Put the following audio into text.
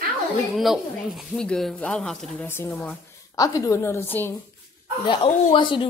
We good. I don't have to do that scene no more. I could do another scene. That, oh, I should do.